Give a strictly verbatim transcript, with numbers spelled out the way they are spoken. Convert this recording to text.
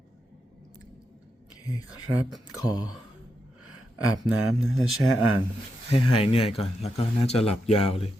โอเคครับ ขออาบน้ำนะแล้วแช่อ่างให้หายเหนื่อยก่อน แล้วก็น่าจะหลับยาวเลย